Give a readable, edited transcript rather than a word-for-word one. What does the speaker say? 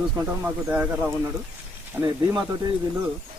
చూసుకుంటాం, మాకు దయాకర్ రావు ఉన్నాడు అనే ధీమాతోటి వీళ్ళు.